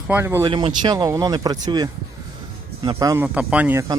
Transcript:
Хвалювали лімончелло, воно не працює. Напевно, та пані, яка